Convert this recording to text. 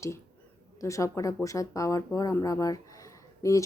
তো সব কটা প্রসাদ পাওয়ার পর আমরা আবার নিয়ে।